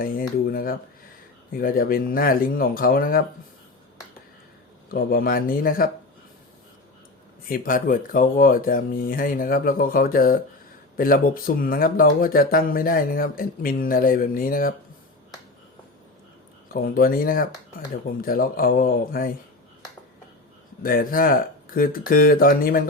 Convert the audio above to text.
ให้ดูนะครับ นี่ก็จะเป็นหน้าลิงก์ของเขานะครับ ก็ประมาณนี้นะครับ นี่ password เขาก็จะมีให้นะครับ แล้วก็เขาจะเป็นระบบสุ่มนะครับ เราก็จะตั้งไม่ได้นะครับแอดมินอะไรแบบนี้นะครับ ของตัวนี้นะครับเดี๋ยวผมจะ logout ออกให้ แต่ถ้าคือตอนนี้มัน